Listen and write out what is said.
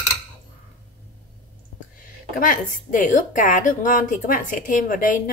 Các bạn để ướp cá được ngon thì các bạn sẽ thêm vào đây.